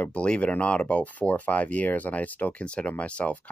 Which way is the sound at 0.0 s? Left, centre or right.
Centre.